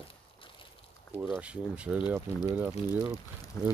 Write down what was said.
Uğraşayım, şöyle yapayım, böyle yapayım. Yok.